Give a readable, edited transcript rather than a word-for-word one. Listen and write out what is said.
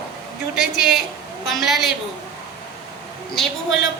জুটেছে কমলা লেবু। লেবু হলো।